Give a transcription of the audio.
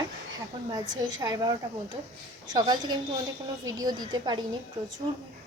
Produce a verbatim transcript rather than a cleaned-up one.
এখন বাজছে ওই সাড়ে বারোটা মতো। সকাল থেকে আমি তোমাদের কোনো ভিডিও দিতে পারিনি, প্রচুর।